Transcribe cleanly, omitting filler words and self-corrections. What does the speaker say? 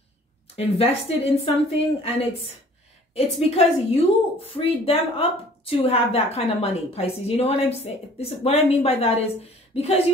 Invested in something, and it's because you freed them up to have that kind of money, Pisces. You know what I'm saying? This, what I mean by that is because you